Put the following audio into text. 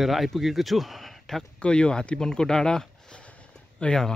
आइपुगेको छु ठ्याक्क यो हात्तीवनको डाँडा। यहाँ।